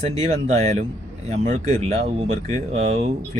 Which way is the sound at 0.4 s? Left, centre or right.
Right.